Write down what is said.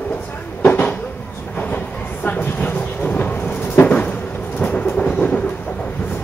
3時45分。